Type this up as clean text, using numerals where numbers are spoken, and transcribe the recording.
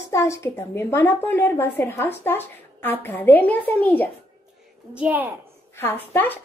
Hashtag que también van a poner va a ser hashtag Academia Semillas. Yes. Hashtag.